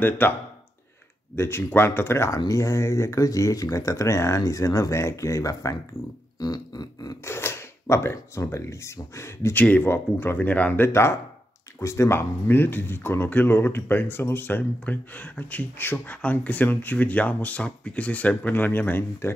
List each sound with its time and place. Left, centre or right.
0.2 s speech: left
6.4 s a sound: left
7.2 s speech: left
9.6 s speech: left